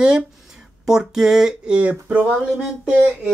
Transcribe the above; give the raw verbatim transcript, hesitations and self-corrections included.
Porque eh, probablemente...